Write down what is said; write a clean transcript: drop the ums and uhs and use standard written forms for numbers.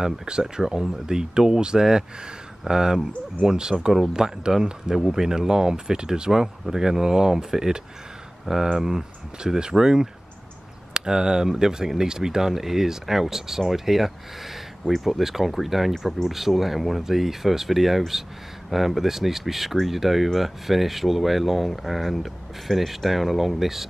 etc. on the doors there. Once I've got all that done, there will be an alarm fitted as well. But again, an alarm fitted to this room. The other thing that needs to be done is outside here. We put this concrete down. You probably would have saw that in one of the first videos, but this needs to be screeded over, finished all the way along, and finished down along this